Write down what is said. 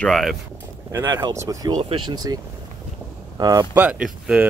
Drive, and that helps with fuel efficiency. But if the